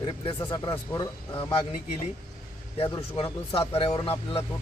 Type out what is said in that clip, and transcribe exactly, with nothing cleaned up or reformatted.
Replace असा transfer मागणी केली. त्या दृष्टिकोनातून साताऱ्यावरून आपल्याला तो.